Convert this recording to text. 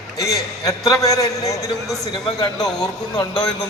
ഈ എത്ര പേര് എന്നെ ഇതിനു മുമ്പ് സിനിമ കണ്ട് ഓർക്കുന്നുണ്ടോ എന്ന്.